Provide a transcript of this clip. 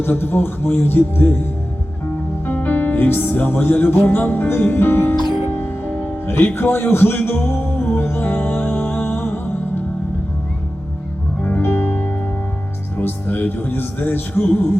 Та двох моїх дітей, і вся моя любов на них рікою хлинула. Зростають у гніздечку.